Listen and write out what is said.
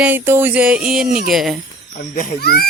এই তো ওই যে ইয়ের নিগে। আমি দেখাই দিই।